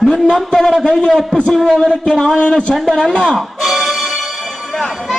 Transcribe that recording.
ನಿನ್ನಂತವರ ಕೈಗೆ ಒಪ್ಪಿಸಿ ಹೋಗೋದಕ್ಕೆ ನಾನೇನು ಚಂಡನಲ್ಲ.